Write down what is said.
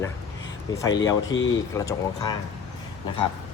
นะ มีไฟเลี้ยวที่กระจกมองข้าง นะครับ